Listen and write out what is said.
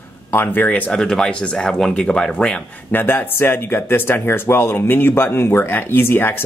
on various other devices that have 1 gigabyte of RAM. Now that said, you got this down here as well, a little menu button where easy access.